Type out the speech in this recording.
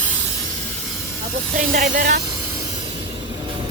Або strain driver.